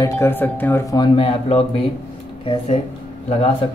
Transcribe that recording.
Set कर सकते हैं और फ़ोन में ऐप लॉक भी कैसे लगा सकते।